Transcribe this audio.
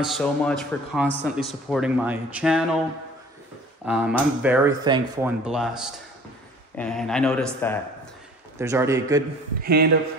So much for constantly supporting my channel. I'm very thankful and blessed. And I noticed that there's already a good hand of